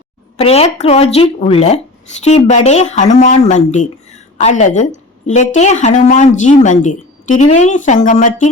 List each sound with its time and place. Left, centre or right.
0.3 s speech: left